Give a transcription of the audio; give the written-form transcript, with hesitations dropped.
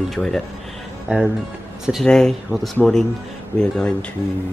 Enjoyed it. So today, well this morning, we are going to